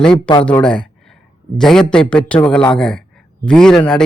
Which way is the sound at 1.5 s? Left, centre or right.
Centre.